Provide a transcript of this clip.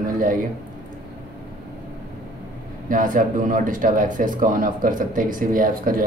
मिल जाएगी, जहाँ से आप do not disturb access को ऑन ऑफ कर सकते हैं। किसी भी ऐप्स का जो।